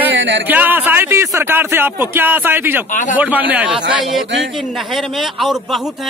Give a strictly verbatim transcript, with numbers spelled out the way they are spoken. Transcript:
क्या आशाएं थी इस सरकार से आपको, क्या आशाएं थी जब वोट मांगने आए थे? आशा ये थी कि नहर में और बहुत है।